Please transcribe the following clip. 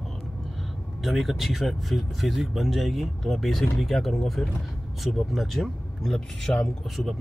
और जब एक अच्छी फिजिक बन जाएगी तो मैं बेसिकली क्या करूँगा फिर सुबह अपना जिम, मतलब शाम को सुबह।